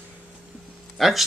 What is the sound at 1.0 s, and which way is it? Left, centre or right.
Speech, centre.